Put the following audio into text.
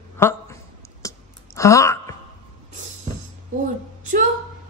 हाँ। हाँ।